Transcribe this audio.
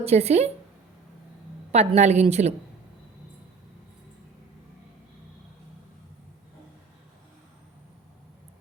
వచ్చేసి 14 ఇంచులు.